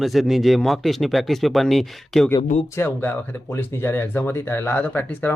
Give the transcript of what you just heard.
ની જે મોક ટેસ્ટની પ્રેક્ટિસ પેપરની કેવું કે બુક છે. હું ગયા વખતે પોલીસની જ્યારે એક્ઝામ હતી ત્યારે લાવ્યો હતો પ્રેક્ટિસ કરવા.